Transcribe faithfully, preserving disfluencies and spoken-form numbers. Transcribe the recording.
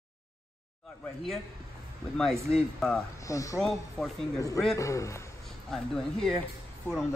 Start right here with my sleeve uh, control, four fingers grip. I'm doing here, foot on the